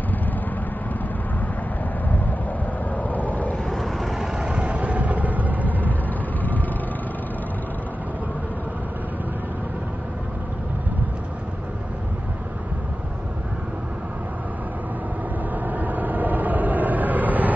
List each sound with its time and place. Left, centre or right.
2.0 s wind: left
3.0 s vehicle: left
3.6 s vehicle: centre
4.2 s vehicle: right
15.5 s vehicle: right